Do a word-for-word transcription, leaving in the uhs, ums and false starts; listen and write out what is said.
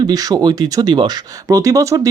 বিশ্ব ঐতিহ্য দিবস। প্রতি বছর।